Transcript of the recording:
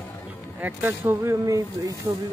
একটা ছবি আমি এই ছবি।